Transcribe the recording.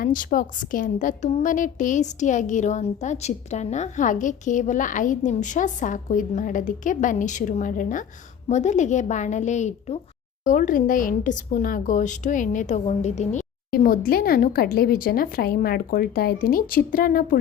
Lunch ಬಾಕ್ಸ್ಗೆ ಅಂತ ತುಂಬಾ ಟೇಸ್ಟಿಯಾಗಿರೋವಂಥ ಚಿತ್ರಾನ್ನ, ಹಾಗೆ ಕೇವಲ 5 ನಿಮಿಷ ಸಾಕು ಇದು ಮಾಡೋದಕ್ಕೆ. ಬನ್ನಿ ಶುರು ಮಾಡೋಣ. ಮೊದಲಿಗೆ ಬಾಣಲೆ ಇಟ್ಟು 7ರಿಂದ 8 ಸ್ಪೂನ್ ಆಗುವಷ್ಟು ಎಣ್ಣೆ ತೊಗೊಂಡಿದ್ದೀನಿ. ಮೊದಲೇ ನಾನು ಕಡಲೆ ಬೀಜನ ಫ್ರೈ ಮಾಡ್ಕೊಳ್ತಾ ಇದ್ದೀನಿ. ಚಿತ್ರಾನ್ನ.